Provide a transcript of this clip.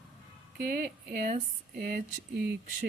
KSHE.